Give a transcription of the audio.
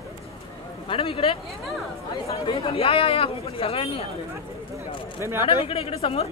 Madam इकडे या, या या, सगळ्यांनी या. मॅडम इकडे, इकडे समोर.